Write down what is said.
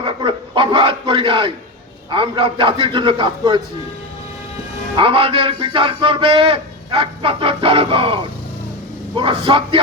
কোনো অপরাধ করি নাই, আমরা জাতির জন্য কাজ করেছি। আমাদের বিচার করবে একমাত্র জনগণ। কোন শক্তি।